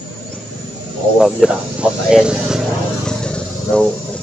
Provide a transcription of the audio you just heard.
Ủa, như là hot e. No.